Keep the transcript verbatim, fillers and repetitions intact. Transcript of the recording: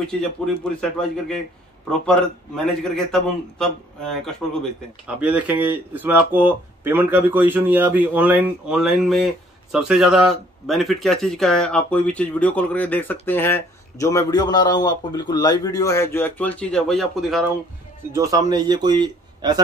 चीज़ है पूरी पूरी सेट वाइज करके प्रॉपर मैनेज करके तब हम तब कस्टमर को भेजते हैं। आप ये देखेंगे इसमें आपको पेमेंट का भी कोई इशू नहीं है। अभी ऑनलाइन ऑनलाइन में सबसे ज़्यादा बेनिफिट क्या चीज़ का है, आप कोई भी चीज़ वीडियो कॉल करके देख सकते हैं। जो मैं वीडियो बना रहा हूँ आपको बिल्कुल लाइव वीडियो है, जो एक्चुअल चीज़ है वही आपको दिखा रहा हूँ। जो सामने ये कोई ऐसा।